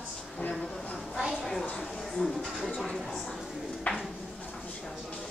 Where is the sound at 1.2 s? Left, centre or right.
Centre.